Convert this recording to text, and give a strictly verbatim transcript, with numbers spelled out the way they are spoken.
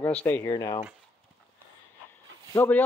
We're gonna stay here now. Nobody else.